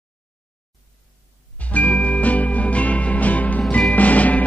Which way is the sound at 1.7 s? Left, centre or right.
Left.